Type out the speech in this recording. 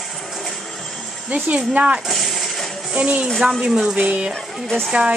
This is not any zombie movie. This guy